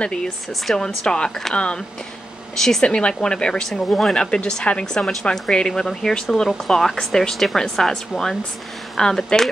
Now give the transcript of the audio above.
Of these still in stock. She sent me like one of every single one. I've been just having so much fun creating with them. Here's the little clocks. There's different sized ones, but they